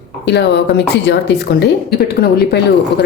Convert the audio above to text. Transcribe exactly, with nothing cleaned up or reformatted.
ఇలా ఒక mixie jar తీసుకోండి. పెట్టుకున్న ఉల్లిపాయలు ఒక.